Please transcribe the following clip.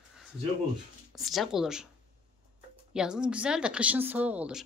Sıcak olur. Sıcak olur. Yazın güzel de kışın soğuk olur.